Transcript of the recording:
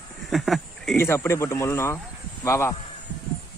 இங்கே அப்படியே போட்டு மொழுனா வா வா.